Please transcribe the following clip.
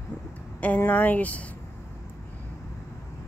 And nice.